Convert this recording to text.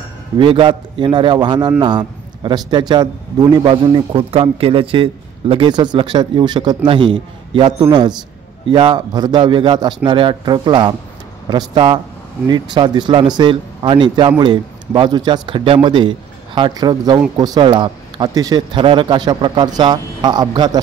वेगात येणाऱ्या वाहनांना रस्त्याच्या दोन्ही बाजूंनी खोदकाम केल्याचे लगेचच लक्षात येऊ शकत नाही. यातूनच या भरधाव वेगात असणाऱ्या ट्रकला रस्ता नीटसा दिसला नसेल आणि त्यामुळे बाजूच्याच खड्ड्यामध्ये हा ट्रक जाऊन कोसळला. अतिशय थरारक अशा प्रकारचा हा अपघात.